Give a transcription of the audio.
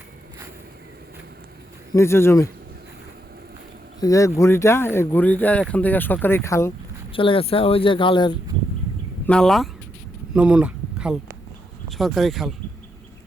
নিচে জমি। এই যে ঘুড়িটা, এই ঘুড়িটা এখান থেকে সরকারি খাল চলে গেছে। ওই যে খালের নালা নমুনা খাল, সরকারি খাল।